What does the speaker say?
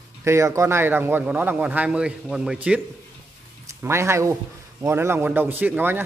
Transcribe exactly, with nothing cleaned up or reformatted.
Thì con này là nguồn của nó là nguồn hai mươi, nguồn mười chín, máy hai u, nguồn đấy là nguồn đồng xịn các bác nhé.